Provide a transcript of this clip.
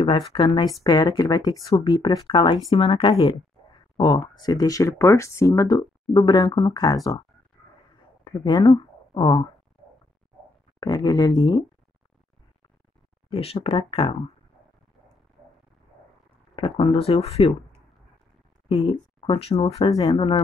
Vai ficando na espera que ele vai ter que subir pra ficar lá em cima na carreira. Ó, você deixa ele por cima do branco, no caso, ó. Tá vendo? Ó. Pega ele ali. Deixa pra cá, ó. Pra conduzir o fio. E continua fazendo normal.